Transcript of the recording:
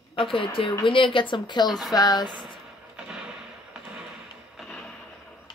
Okay, dude, we need to get some kills fast.